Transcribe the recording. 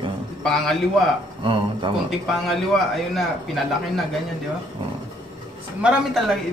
Pangangaliwa. Oo, tama. Kunting pangangaliwa, ayun na, pinalaki na, ganyan, di ba? Oo. So, marami talaga.